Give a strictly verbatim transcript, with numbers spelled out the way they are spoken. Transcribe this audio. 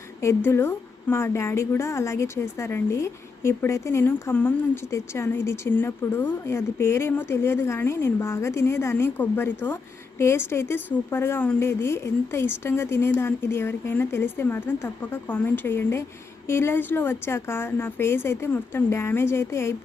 ఎద్దులు. మా డాడీ కూడా అలాగే చేస్తారండి. ఇప్పుడైతే నేను ఖమ్మం నుంచి తెచ్చాను ఇది. చిన్నప్పుడు అది పేరేమో తెలియదు కానీ నేను బాగా తినేదాన్ని కొబ్బరితో. టేస్ట్ అయితే సూపర్గా ఉండేది. ఎంత ఇష్టంగా తినేదాన్ని. ఇది ఎవరికైనా తెలిస్తే మాత్రం తప్పక కామెంట్ చేయండి. విలేజ్లో వచ్చాక నా ఫేస్ అయితే మొత్తం డ్యామేజ్ అయితే అయిపోయింది.